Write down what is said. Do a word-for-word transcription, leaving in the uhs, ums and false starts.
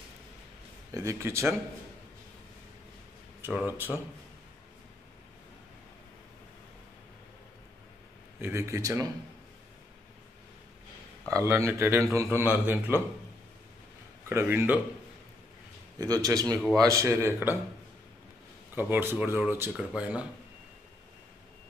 ఇది కిచెన్ చూడవచ్చు. ఇది కిచెను. ఆల్రెడీ టెడెంట్ ఉంటున్నారు దీంట్లో. ఇక్కడ విండో. ఇది వచ్చేసి మీకు వాష్ ఏరియా. ఇక్కడ కబోర్డ్స్ కూడా చూడవచ్చు ఇక్కడ పైన.